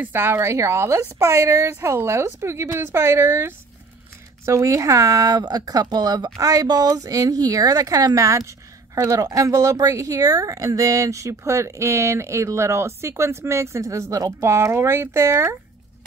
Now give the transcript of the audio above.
Style right here, all the spiders. Hello, Spooky Boo spiders. So we have a couple of eyeballs in here that kind of match her little envelope right here. And then she put in a little sequence mix into this little bottle right there.